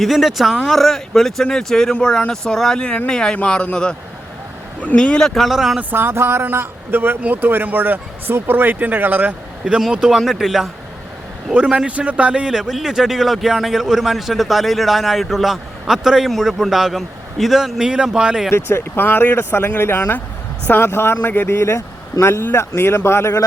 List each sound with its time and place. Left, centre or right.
0.0 s speech: centre
4.9 s speech: centre
5.9 s speech: right
9.9 s speech: centre
11.5 s a man's voice: centre
18.5 s speech: left